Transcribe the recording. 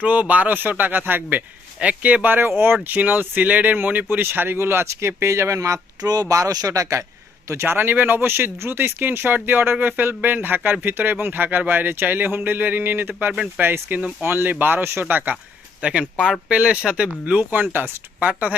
1200 টাকা থাকবে। একেবারে অরিজিনাল সিলেটের মণিপুরি শাড়িগুলো আজকে পেয়ে যাবেন মাত্র 1200 টাকায়। তো যারা নেবেন অবশ্যই দ্রুত স্ক্রিনশট দিয়ে অর্ডার করে ফেলবেন। ঢাকার ভিতরে এবং ঢাকার বাইরে চাইলে হোম ডেলিভারি নিয়ে নিতে পারবেন। প্রাইস কিন্তু অনলি 1200 টাকা। দেখেন পার্পেলের সাথে ব্লু কন্ট্রাস্ট, পাটটা।